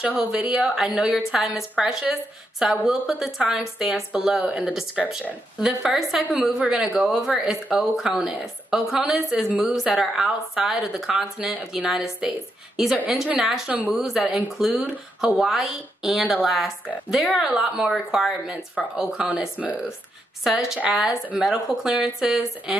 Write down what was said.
The whole video. I know your time is precious, so I will put the timestamps below in the description. The first type of move we're going to go over is OCONUS. OCONUS is moves that are outside of the continent of the United States. These are international moves that include Hawaii and Alaska. There are a lot more requirements for OCONUS moves, such as medical clearances and